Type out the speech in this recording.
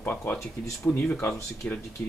Pacote aqui disponível, caso você queira adquirir.